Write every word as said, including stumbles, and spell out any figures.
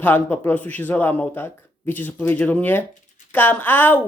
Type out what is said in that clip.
Pan po prostu się załamał, tak? Wiecie, co powiedział do mnie? Come out!